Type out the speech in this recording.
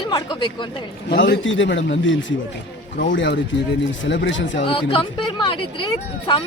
ಮಾಡ್ಕೋಬೇಕು ಅಂತ ಹೇಳ್ತೀನಿ. ಯಾವ ರೀತಿ ಇದೆ ಮೇಡಮ್ ನಂದಿ ಹಿಲ್ಸ್ ಇವತ್ತು? ಕ್ರೌಡ್ ಯಾವ ರೀತಿ ಇದೆ? ನೀವು ಸೆಲೆಬ್ರೇಷನ್ಸ್ ಯಾವ ರೀತಿ? ಕಂಪೇರ್ ಮಾಡಿದ್ರೆ.